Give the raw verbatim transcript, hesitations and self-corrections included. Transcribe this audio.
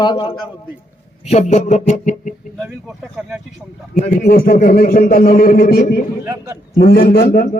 शब्द. नवीन गोष्ट करण्याची क्षमता. नवीन गोष्ट करण्याची क्षमता, नवनिर्मिती, मूल्यांकन.